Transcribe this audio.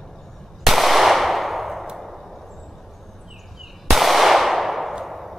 (no speech)